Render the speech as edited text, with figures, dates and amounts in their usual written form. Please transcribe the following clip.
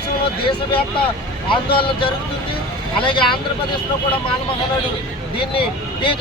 దేశవ్యాప్త ఆందోళన జరుగుతుంది. అలాగే ఆంధ్రప్రదేశ్లో కూడా మాల మహానాడు దీన్ని.